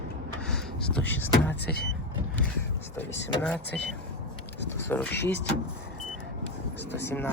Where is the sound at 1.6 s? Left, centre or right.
Left.